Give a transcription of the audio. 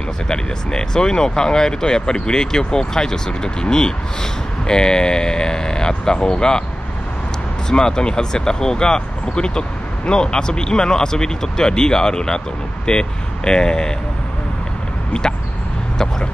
乗せたりですね、そういうのを考えると、やっぱりブレーキをこう解除するときに、あった方が、スマートに外せた方が、僕にとの遊び、今の遊びにとっては利があるなと思って、見たところ。